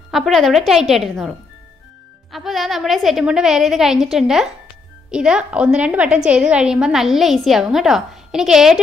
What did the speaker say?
അപ്പോഴതവിടെ ടൈറ്റായിട്ടിരുന്നോളും. അപ്പോൾ ഇതാ നമ്മുടെ സെറ്റ് മുണ്ട് വെയർ ചെയ്ത് കഴിഞ്ഞിട്ടുണ്ട്. ഇത് ഒന്ന് രണ്ട് വട്ടം ചെയ്ത് കഴിയുമ്പോൾ നല്ല ഈസി ആവും കേട്ടോ. എനിക്ക് ഏറ്റവും